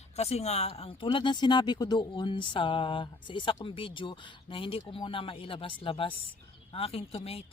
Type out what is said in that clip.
Kasi nga, ang tulad na sinabi ko doon sa isa kong video na hindi ko muna mailabas-labas ang aking tomato.